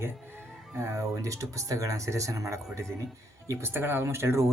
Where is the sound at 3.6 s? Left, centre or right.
Right.